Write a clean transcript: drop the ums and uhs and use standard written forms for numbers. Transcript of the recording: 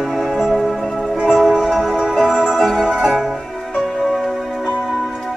(no speech)